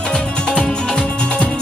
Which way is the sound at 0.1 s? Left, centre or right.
Left.